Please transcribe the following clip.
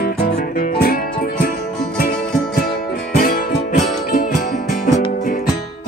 (no speech)